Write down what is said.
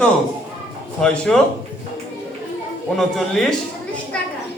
639 টাকা।